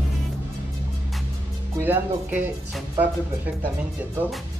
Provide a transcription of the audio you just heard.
Cuidando que se empape perfectamente todo.